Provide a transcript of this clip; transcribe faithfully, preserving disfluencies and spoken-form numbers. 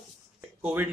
Covid.